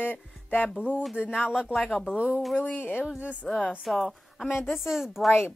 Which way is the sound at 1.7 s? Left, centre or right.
Centre.